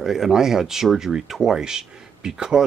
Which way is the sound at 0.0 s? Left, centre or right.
Centre.